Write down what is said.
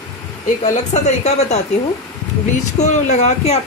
एक अलग सा तरीका बताती हूँ। ब्लीच को लगा के आप।